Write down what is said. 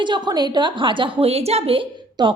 যখন এটা ভাজা হয়ে যাবে তখন।